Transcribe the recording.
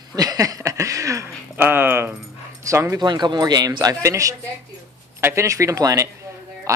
So I'm gonna be playing a couple more games. I finished Freedom Planet.